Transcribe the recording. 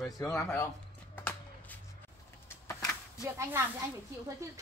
Về sướng lắm phải không? Việc anh làm thì anh phải chịu thôi chứ.